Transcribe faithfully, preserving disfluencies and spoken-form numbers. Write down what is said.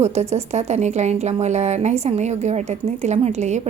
होतच असतात आणि क्लायंटला मला नाही सांगणं योग्य वाटत नाही. तिला म्हटलं ये.